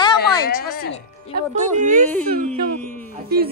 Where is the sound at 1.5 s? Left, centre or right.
Right.